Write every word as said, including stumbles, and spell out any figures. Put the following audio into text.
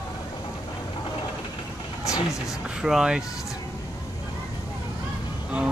Jesus Christ.